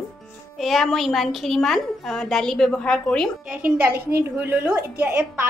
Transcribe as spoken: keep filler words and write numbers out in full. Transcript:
এয়া মই ইমানখিনিমান দালি ব্যৱহাৰ কৰিম। এইখিনি দালিখিনি ধুই ল'লোঁ। এতিয়া এই পাত।